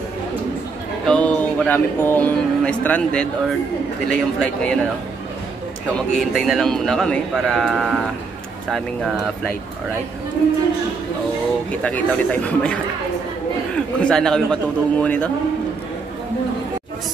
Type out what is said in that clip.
So, marami pong na-stranded or delay yung flight ngayon, ano? So, maghihintay na lang muna kami para sa aming flight, alright? So, kita-kita ulit tayo mamaya kung saan na kami patutungo nito.